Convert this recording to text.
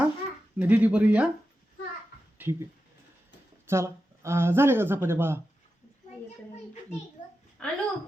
नाही, दीदी बरं या. ठीक आहे, चला. झाले का चपात्या बा? आणू.